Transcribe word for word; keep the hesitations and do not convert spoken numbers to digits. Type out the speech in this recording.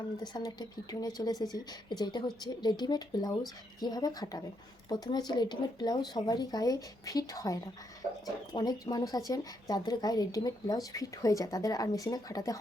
আপনাদের সামনে একটা ভিডিও নিয়ে চলে এসেছি, যেটা হচ্ছে রেডিমেড ব্লাউজ কীভাবে খাটাবেন। প্রথমে হচ্ছে রেডিমেড ব্লাউজ সবারই গায়ে ফিট হয় না। অনেক মানুষ আছেন যাদের গায়ে readymade blouse fit হয়ে যায়, তাদের আর মেশিনে খাটাতে হয়।